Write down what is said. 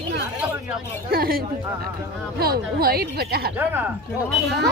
White பட்டா. ஏங்க?